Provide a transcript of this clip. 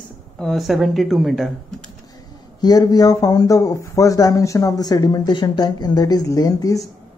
72 meter. Here we have found the first dimension of the sedimentation tank, and that is length is